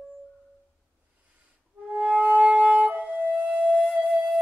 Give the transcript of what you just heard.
(no speech)